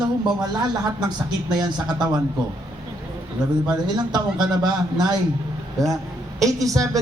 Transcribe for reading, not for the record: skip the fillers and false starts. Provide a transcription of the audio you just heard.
Mawala lahat ng sakit na yan sa katawan ko. Sabi ni Father, ilang taon ka na ba, Nay? Kaya, 87.